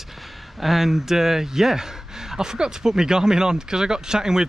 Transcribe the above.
And yeah, I forgot to put my Garmin on because I got chatting with